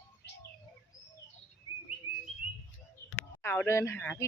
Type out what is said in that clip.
เราเดินหาพี่